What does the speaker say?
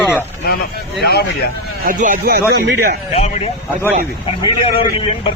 ನಾನು ಯಾವ media? ಅದ್ವಾ media. ಯಾವ ಮೀಡಿಯಾ? ಅದ್ವಾ TV. ಮೀಡಿಯಾದವರು ನೀವು ಹೆಂಗ್?